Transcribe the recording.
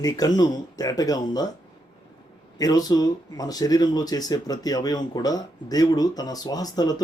నీ కన్ను తేటగా ఉందా? ఈరోజు మన శరీరంలో చేసే ప్రతి అవయవం కూడా దేవుడు తన స్వహస్తాలతో.